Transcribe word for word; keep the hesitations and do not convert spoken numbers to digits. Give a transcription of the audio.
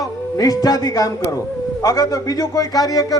નિષ્ઠાથી કામ કરો. અગર તો બીજું કોઈ કાર્ય કરો.